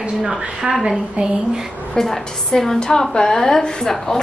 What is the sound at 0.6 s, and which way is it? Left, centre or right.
Speech, right.